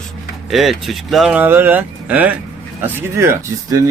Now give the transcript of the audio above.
Evet çocuklar, ne haber lan? He? Nasıl gidiyor? Cinslerini.